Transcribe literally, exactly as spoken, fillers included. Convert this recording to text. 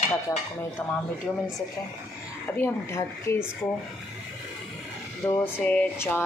ताकि आपको मेरी तमाम वीडियो मिल सके। अभी हम ढक के इसको दो से चार।